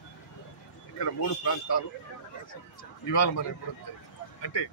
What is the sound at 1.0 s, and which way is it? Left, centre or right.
Speech, left.